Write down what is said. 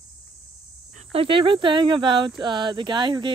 My favorite thing about the guy who gave